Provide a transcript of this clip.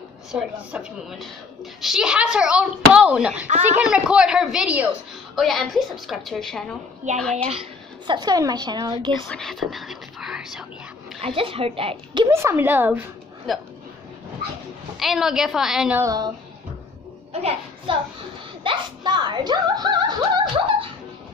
Sorry, stop your moment. She has her own phone. She can record her videos. Oh yeah, and please subscribe to her channel. Yeah. Subscribe to my channel. I want to have a million before her, so yeah. I just heard that. Give me some love. No. Ain't no give her any love. Okay, so let's start.